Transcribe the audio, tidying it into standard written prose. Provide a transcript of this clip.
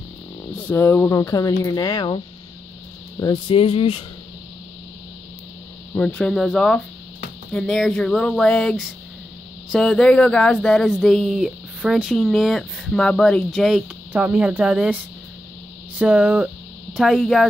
So we're going to come in here now with scissors. We're going to trim those off. And there's your little legs. So there you go, guys. That is the Frenchie nymph. My buddy Jake taught me how to tie this. So tie you guys.